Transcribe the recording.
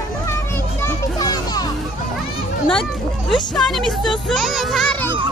Her renkten bir tane. Üç tane mi istiyorsun? Evet, her renk.